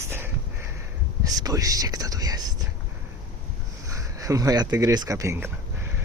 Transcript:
Spójrzcie, kto tu jest. Moja tygryska piękna.